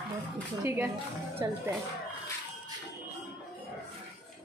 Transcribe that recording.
ठीक है, चलते हैं।